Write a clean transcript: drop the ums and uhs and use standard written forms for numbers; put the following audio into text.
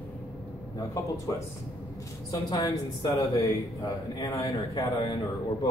Now a couple twists. Sometimes instead of an anion or a cation or both,